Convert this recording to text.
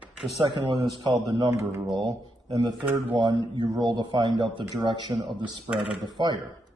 The second one is called the number roll. And the third one, you roll to find out the direction of the spread of the fire.